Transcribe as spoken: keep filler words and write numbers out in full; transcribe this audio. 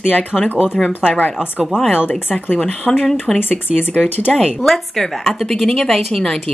The iconic author and playwright Oscar Wilde exactly one hundred twenty-six years ago today. Let's go back. At the beginning of eighteen ninety.